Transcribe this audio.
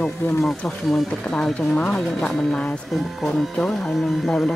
យកវាមកស្រុះជាមួយទឹកក្តៅចឹងមកហើយយើងដាក់បន្លែស្ពៃបូកគោនឹងចូលហើយនឹងដែល។